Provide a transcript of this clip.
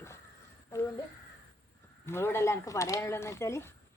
അതുകൊണ്ട് നിങ്ങളോടെല്ലാം എനിക്ക് പറയാനുള്ളതെന്ന് വെച്ചാൽ,